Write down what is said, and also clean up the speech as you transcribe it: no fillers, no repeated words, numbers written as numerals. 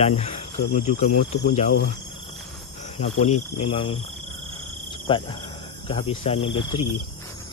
Dan menuju ke motor pun jauh. Lampu ni memang cepat kehabisan bateri.